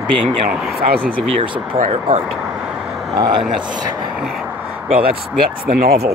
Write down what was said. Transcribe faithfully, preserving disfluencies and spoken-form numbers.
Being, you know, thousands of years of prior art. Uh, and that's, well, that's, that's the novel.